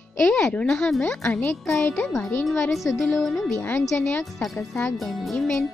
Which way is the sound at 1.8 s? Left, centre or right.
Left.